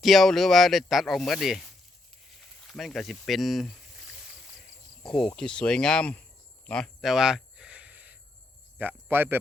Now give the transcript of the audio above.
เกี่ยวหรือว่าได้ตัดออกหมดดิ มันก็สิเป็น โคกที่สวยงาม เนาะแต่ว่า ก็ปล่อยไป